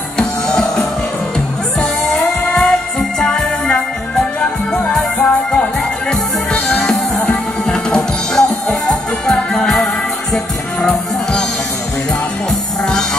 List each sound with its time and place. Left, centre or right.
0.2 s music: centre
5.2 s music: left
6.8 s music: centre
10.8 s music: centre